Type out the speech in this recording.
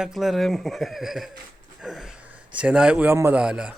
Ayaklarım. Senay uyanmadı hala.